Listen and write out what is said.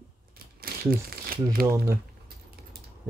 Przystrzyżony.